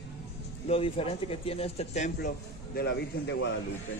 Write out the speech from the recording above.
Lo diferente que tiene este templo de la Virgen de Guadalupe.